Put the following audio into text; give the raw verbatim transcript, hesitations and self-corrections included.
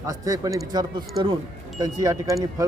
आस्थेपणे विचारपूस करून त्यांची या ठिकाणी फळ.